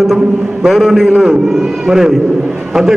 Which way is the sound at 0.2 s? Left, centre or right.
Centre.